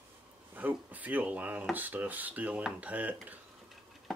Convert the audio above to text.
I hope the fuel line and stuff's still intact.